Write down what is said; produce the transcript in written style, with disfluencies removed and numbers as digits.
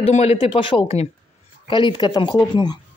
Думали, ты пошел к ним. Калитка там хлопнула.